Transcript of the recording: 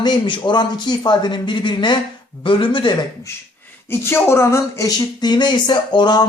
Neymiş? Oran iki ifadenin birbirine bölümü demekmiş. İki oranın eşitliğine ise oran.